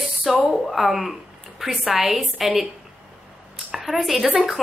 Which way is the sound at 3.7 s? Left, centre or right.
Centre.